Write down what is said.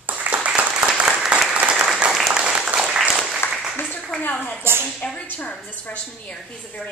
Mr. Cornell had Devin every term this freshman year. He's a very